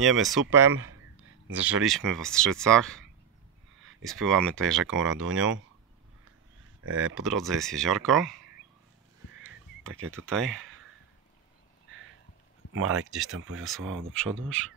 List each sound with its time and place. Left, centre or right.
0.0 s speech: centre
0.7 s a sound: right
1.6 s speech: centre
6.8 s speech: right
7.2 s speech: centre
10.2 s speech: centre
12.7 s speech: right
14.4 s speech: centre